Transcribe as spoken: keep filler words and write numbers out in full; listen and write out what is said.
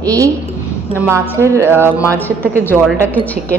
এই মাছের মাছের থেকে জলটাকে ছেঁকে।